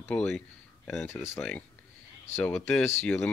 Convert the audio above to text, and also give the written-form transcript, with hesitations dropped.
Pulley and then to the sling. So with this, you eliminate